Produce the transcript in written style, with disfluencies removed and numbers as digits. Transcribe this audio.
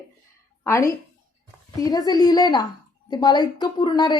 आणि तिनं जे लिहिलंय ना ते मला इतकं पुरणार आहे.